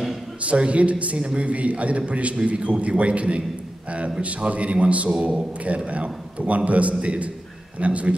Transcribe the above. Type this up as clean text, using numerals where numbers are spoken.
So he'd seen a movie, I did a British movie called The Awakening, which hardly anyone saw or cared about, but one person did, and that was Ridley.